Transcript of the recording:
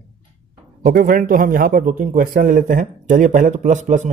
Okay friend, तो हम यहाँ पर 2-3 क्वेश्चन ले लेते हैं। चलिए पहले तो प्लस प्लस में।